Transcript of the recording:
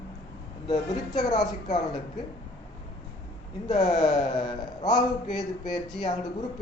இந்த விருச்சக ராசிக்காரர்களுக்கு இந்த ராகு கேது பெயர்ச்சி, அங்கிட்டு குரு.